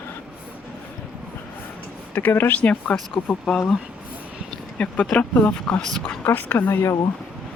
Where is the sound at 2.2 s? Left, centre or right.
Left.